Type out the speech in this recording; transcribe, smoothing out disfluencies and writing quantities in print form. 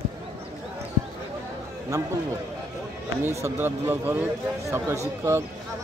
নাম বলবো, আমি সর্দার আব্দুল্লাহ ফারুক, সরকারি শিক্ষক।